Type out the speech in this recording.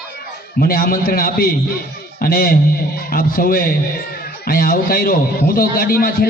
મને આમંત્રણ આપી અને આપ સૌએ અહીંયા આવકાર્યો. હું તો ગાડીમાં.